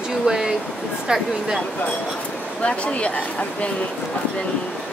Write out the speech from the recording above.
You start doing that? Well, actually, I've been.